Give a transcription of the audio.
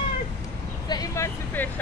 The Emancipation.